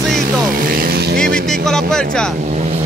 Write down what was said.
Y Vitico la percha.